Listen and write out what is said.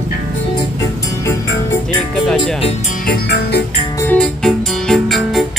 Diikat aja.